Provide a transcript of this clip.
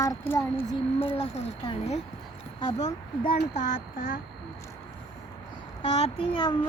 പാർക്കിലാണ്, ജിമ്മുള്ള സ്ഥലത്താണ്. അപ്പം ഇതാണ് താത്ത. താത്ത.